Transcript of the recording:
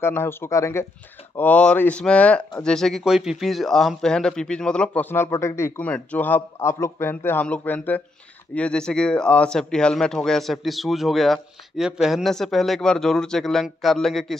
करना है उसको करेंगे। और इसमें जैसे कि कोई पीपीज हम पहन रहे, पीपीज मतलब personal protective equipment जो आप लोग पहनते हैं, हम लोग पहनते हैं, ये जैसे कि सेफ्टी हेलमेट हो गया, सेफ्टी शूज़ हो गया, ये पहनने से पहले एक बार ज़रूर चेक कर लेंगे कि।